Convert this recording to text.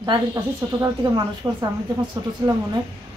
দাদির কাছে ছোটকাল থেকে মানুষ করছে। আমি যখন ছোট ছিলাম অনেক,